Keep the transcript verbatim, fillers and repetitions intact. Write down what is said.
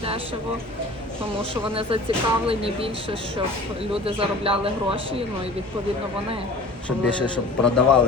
Дешево, тому що вони зацікавлені більше, щоб люди заробляли гроші, ну і відповідно вони. Щоб більше, щоб продавали.